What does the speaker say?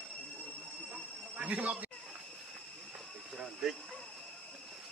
នេះមក ច្រើនតិច។